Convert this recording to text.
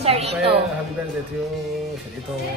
Charito. Happy birthday to you, Charito.